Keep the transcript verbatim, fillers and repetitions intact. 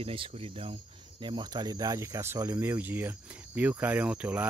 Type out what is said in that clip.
Na escuridão, nem mortalidade que assole o meu dia. Mil cairão ao teu lado.